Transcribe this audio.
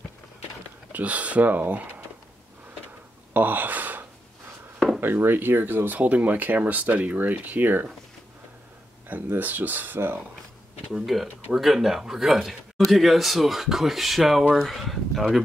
Just fell off. Like right here, because I was holding my camera steady right here. And this just fell. We're good. We're good now. We're good. Okay guys, so quick shower. I'll get